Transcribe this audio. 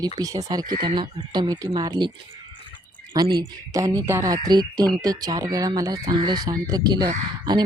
पिशासारखी त्यांना घट्ट मिठी मारली आणि त्यांनी त्या रात्री 3 ते 4 वेळा मला चांगलं शांत केलं आणि.